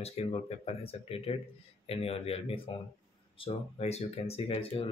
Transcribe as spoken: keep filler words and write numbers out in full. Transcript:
Screen wallpaper has updated in your Realme phone. So guys, you can see guys, your